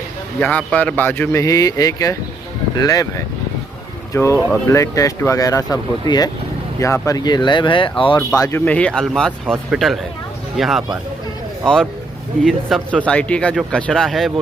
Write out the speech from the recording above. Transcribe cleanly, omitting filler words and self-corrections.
यहाँ पर बाजू में ही एक लैब है जो ब्लड टेस्ट वगैरह सब होती है। यहाँ पर ये लैब है और बाजू में ही अलमास हॉस्पिटल है यहाँ पर। और इन सब सोसाइटी का जो कचरा है वो।